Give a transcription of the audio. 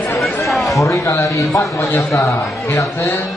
Korrikalari bat baino ez da geratzen.